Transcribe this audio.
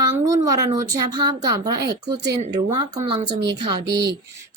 นุ่นวรนุชแชร์ภาพกับพระเอกคู่จิ้นหรือว่ากำลังจะมีข่าวดี